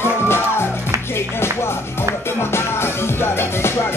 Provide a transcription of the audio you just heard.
Come live, DKNY, all up in my eye. You gotta try.